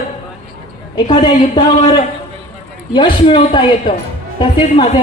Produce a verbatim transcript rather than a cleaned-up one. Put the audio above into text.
एखाद्या युद्धावर यश मिळवता येतं, तसेच माझे.